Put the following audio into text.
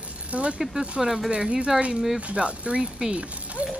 And look at this one over there. He's already moved about 3 feet.